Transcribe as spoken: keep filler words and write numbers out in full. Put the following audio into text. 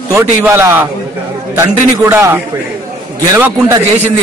తోటి ఇవాళ తండ్రిని కూడా గెలవకుండా చేసింది.